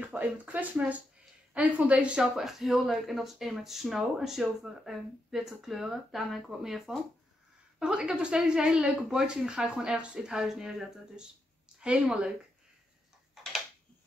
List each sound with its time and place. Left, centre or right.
0.0 s a woman's voice: right
2.2 s speech: centre
7.8 s speech: centre
11.8 s a woman's voice: centre